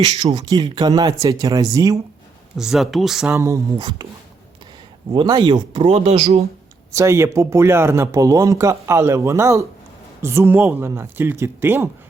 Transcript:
В кільканадцять разів за ту саму муфту. Вона є в продажу, це є популярна поломка, але вона зумовлена тільки тим,